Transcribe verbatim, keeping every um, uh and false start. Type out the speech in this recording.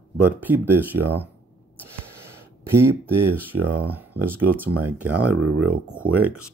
But peep this, y'all. Peep this, y'all. Let's go to my gallery real quick.